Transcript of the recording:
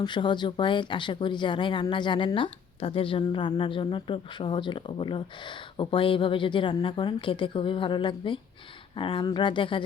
সহজ উপায়ে আশা করি যারাই রান্না জানেন না তাদের জন্য রান্নার জন্য একটু সহজ উপায়ে এইভাবে যদি রান্না করেন খেতে খুবই ভালো লাগবে। আর আমরা দেখা।